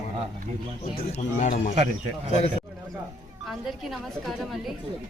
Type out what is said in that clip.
అందరికీ నమస్కారం అండి.